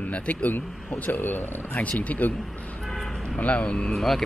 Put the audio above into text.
Thích ứng, hỗ trợ hành trình thích ứng. Nó là cái.